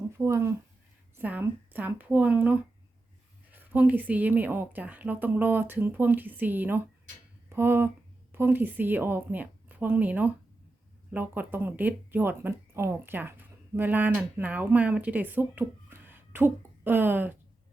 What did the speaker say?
พวง สามพวงเนาะ พวงที่สี่ยังไม่ออกจ้ะเราต้องรอถึงพวงที่สี่เนาะ พอพวงที่สี่ออกเนี่ยพวงนี้เนาะ เราก็ต้องเด็ดยอดมันออกจ้ะเวลานั้นหนาวมามันจะได้สุกทุก